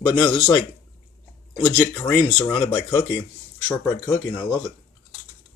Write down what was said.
But no, this is like legit cream surrounded by cookie, shortbread cookie, and I love it.